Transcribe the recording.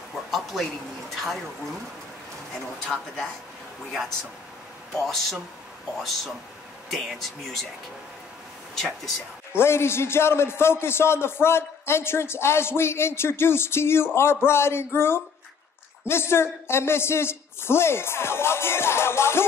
We're uplighting the entire room, and on top of that, we got some awesome, awesome dance music. Check this out. Ladies and gentlemen, focus on the front entrance as we introduce to you our bride and groom, Mr. and Mrs. Flynn. Come